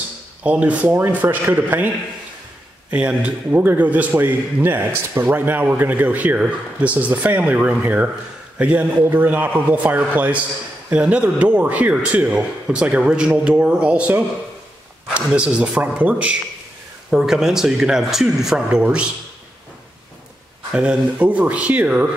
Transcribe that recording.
All new flooring, fresh coat of paint. And we're going to go this way next, but right now we're going to go here. This is the family room here. Again, older inoperable fireplace. And another door here too. Looks like original door also. And this is the front porch where we come in, so you can have two front doors. And then over here,